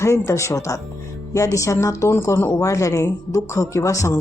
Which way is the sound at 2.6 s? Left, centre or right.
Left.